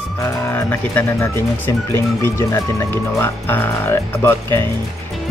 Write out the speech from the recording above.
Nakita na natin yung simpleng video natin na ginawa about kay